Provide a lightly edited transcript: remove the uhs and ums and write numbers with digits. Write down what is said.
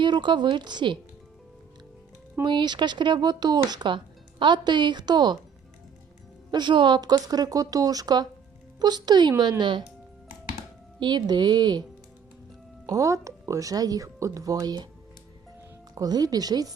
Рукавичці. Мишка шкряботушка, а ти хто? Жабка скрикотушка, пусти мене. Іди. От уже їх удвоє. Коли біжить.